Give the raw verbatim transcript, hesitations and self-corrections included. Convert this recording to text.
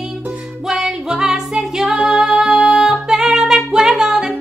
Vuelvo a ser yo, pero me acuerdo de